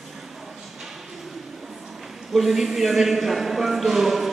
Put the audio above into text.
Voglio dirvi la verità, quando